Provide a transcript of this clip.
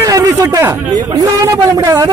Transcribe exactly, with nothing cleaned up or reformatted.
எப்படி சுட்ட? இன்னும் ஒண்ணும் பண்ண முடியாது.